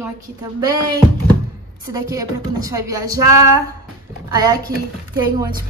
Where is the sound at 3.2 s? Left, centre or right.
Right.